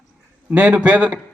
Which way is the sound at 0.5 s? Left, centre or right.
Right.